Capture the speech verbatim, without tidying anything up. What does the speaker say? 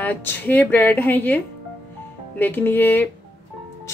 छः ब्रेड हैं ये, लेकिन ये।